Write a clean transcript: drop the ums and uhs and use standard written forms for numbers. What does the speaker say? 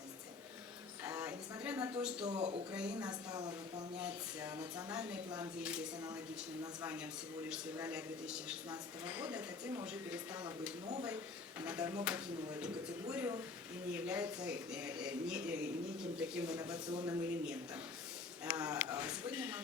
Несмотря на то, что Украина стала выполнять национальный план действий с аналогичным названием всего лишь с февраля 2016 года, эта тема уже перестала быть новой, она давно покинула эту категорию и не является неким таким инновационным элементом. Сегодня мы